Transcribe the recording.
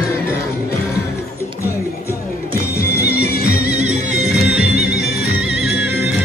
(no speech)